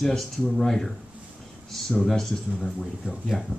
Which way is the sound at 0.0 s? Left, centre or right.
Centre.